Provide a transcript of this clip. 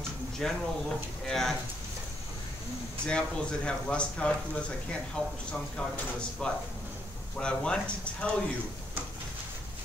In general look at examples that have less calculus. I can't help some calculus, but what I want to tell you